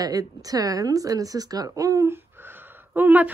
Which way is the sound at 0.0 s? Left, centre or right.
Right.